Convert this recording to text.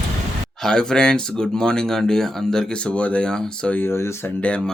Hi friends, good morning అండి. అందరికీ శుభోదయం. సో ఈరోజు సండే అనమాట.